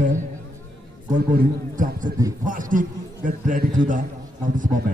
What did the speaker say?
Golmuri Jamshedpur. First team get ready to the now this moment.